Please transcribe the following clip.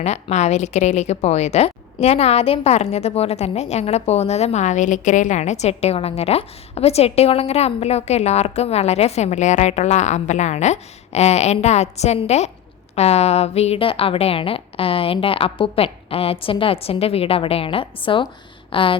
മാവേലിക്കരയിലേക്ക് പോയത്. ഞാൻ ആദ്യം പറഞ്ഞതുപോലെ തന്നെ ഞങ്ങൾ പോകുന്നത് മാവേലിക്കരയിലാണ്, ചെട്ടികുളങ്ങര. അപ്പോൾ ചെട്ടികുളങ്ങര അമ്പലമൊക്കെ എല്ലാവർക്കും വളരെ ഫെമിലിയർ ആയിട്ടുള്ള അമ്പലമാണ്. എന്റെ അച്ഛന്റെ വീട് അവിടെയാണ്. എന്റെ അപ്പൂപ്പൻ, അച്ഛന്റെ അച്ഛന്റെ വീട് അവിടെയാണ്. സോ.